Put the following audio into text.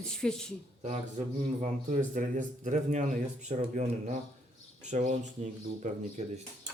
Świeci. Tak, zrobimy Wam, tu jest drewniany, jest przerobiony na przełącznik, był pewnie kiedyś.